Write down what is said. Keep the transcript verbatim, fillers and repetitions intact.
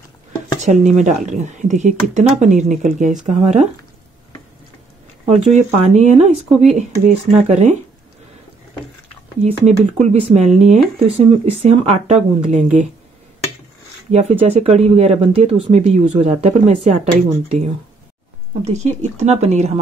छलनी में डाल रही हूँ। देखिए कितना पनीर निकल गया इसका हमारा। और जो ये पानी है ना, इसको भी वेस्ट ना करें, ये इसमें बिल्कुल भी स्मेल नहीं है। तो इसमें इससे हम आटा गूंद लेंगे, या फिर जैसे कढ़ी वगैरह बनती है तो उसमें भी यूज़ हो जाता है, पर मैं इससे आटा ही गूंदती हूँ। अब देखिए इतना पनीर हमारा।